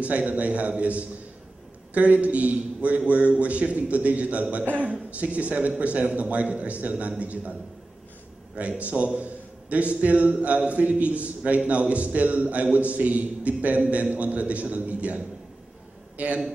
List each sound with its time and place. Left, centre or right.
0.0 s a man's voice: right
8.5 s a man's voice: right